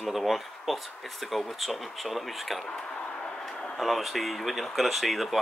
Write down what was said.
Another one, but it's to go with something, so let me just get it. And obviously you're not going to see the black.